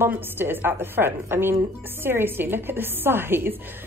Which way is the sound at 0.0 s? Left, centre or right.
Right.